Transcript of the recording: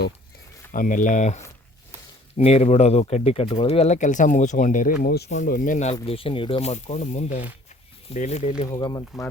ಆಮೇಲೆ ನೀರು ಬಿಡೋದು, ಕಡ್ಡಿ ಕಟ್ಕೊಳ್ಳೋದು, ಇವೆಲ್ಲ ಕೆಲಸ ಮುಗಿಸ್ಕೊಂಡೆ ರೀ. ಮುಗಿಸ್ಕೊಂಡು ಒಮ್ಮೆ 4 ದಿವಸ ವಿಡಿಯೋ ಮಾಡ್ಕೊಂಡು ಮುಂದೆ ಡೈಲಿ ಡೈಲಿ ಹೋಗಮಂತ.